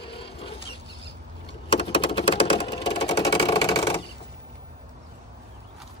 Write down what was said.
(no speech)